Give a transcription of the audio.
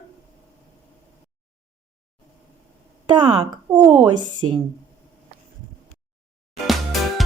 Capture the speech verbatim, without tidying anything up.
Так, осінь.